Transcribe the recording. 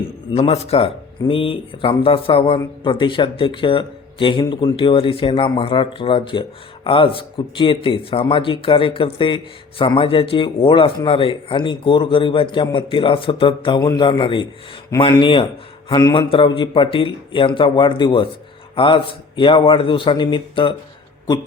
नमस्कार, मी रामदास सावंत, प्रदेशाध्यक्ष, जय हिंद गुंठेवारी सेना, महाराष्ट्र राज्य. आज कुच्ची येथे सामाजिक कार्यकर्ते, समाजाचे ओढ असणारे आणि गोरगरिबांच्या मदतीला सतत धावून जाणारे माननीय हनुमंतरावजी पाटील यांचा वाढदिवस. आज या वाढदिवसानिमित्त कुच्ची.